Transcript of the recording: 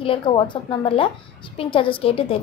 கீழே இருக்க வாட்ஸ்அப் நம்பரில் ஷிப்பிங் சார்ஜஸ் கேட்டு.